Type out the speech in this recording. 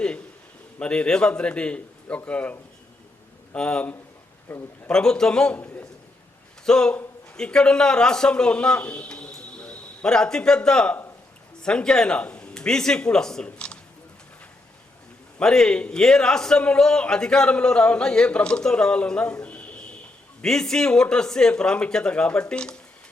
మరి రేవంత్ రెడ్డి యొక్క ప్రభుత్వము. సో ఇక్కడున్న రాష్ట్రంలో ఉన్న మరి అతిపెద్ద సంఖ్య అయిన బీసీ కులస్తులు, మరి ఏ రాష్ట్రంలో అధికారంలో రావాలన్నా, ఏ ప్రభుత్వం రావాలన్నా బీసీ ఓటర్సే ప్రాముఖ్యత కాబట్టి.